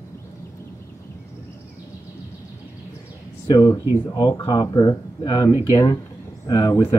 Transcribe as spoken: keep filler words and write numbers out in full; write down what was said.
So he's all copper. Um, again, uh, with a